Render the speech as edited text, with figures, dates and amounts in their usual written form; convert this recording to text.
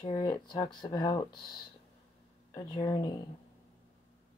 Chariot talks about a journey.